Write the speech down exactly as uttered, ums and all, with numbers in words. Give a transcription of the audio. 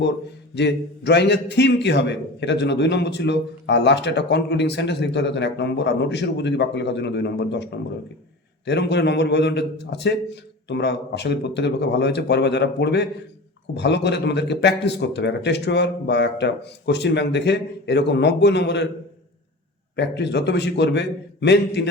যে ড্রয়িংয়ের থিম কী হবে সেটার জন্য দুই নম্বর ছিল। আর লাস্টে একটা কনক্লুডিং সেন্টেন্স লিখতে হবে, তার জন্য এক নম্বর। আর নোটিশের উপযোগী বাক্য লেখার জন্য দুই নম্বর, দশ নম্বর আর কি। তো এরকম করে নম্বর বিভাজনটা আছে। তোমরা আশা করি প্রত্যেকের পক্ষে ভালো হয়েছে। পরের যারা পড়বে, খুব ভালো করে তোমাদেরকে প্র্যাকটিস করতে হবে। একটা টেস্ট পেপার বা একটা কোশ্চেন ব্যাংক দেখে এরকম নব্বই নম্বরের প্র্যাকটিস যত বেশি করবে, মেন তিনটে।